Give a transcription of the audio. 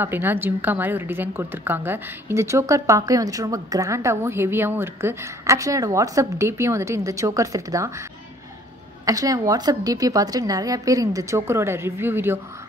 அப்படின்னா ஜிம்கா மாதிரி ஒரு டிசைன் கொடுத்துருக்காங்க. இந்த சோக்கர் பார்க்கவே வந்துட்டு ரொம்ப கிராண்டாகவும் ஹெவியாகவும் இருக்குது. ஆக்சுவலாக என்னோடய வாட்ஸ்அப் டிபியும் வந்துட்டு இந்த சோக்கர் செட்டு தான். ஆக்சுவலாக என் வாட்ஸ்அப் டிபியை பார்த்துட்டு நிறையா பேர் இந்த சோக்கரோட ரிவ்யூ வீடியோ